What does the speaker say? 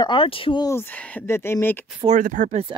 There are tools that they make for the purpose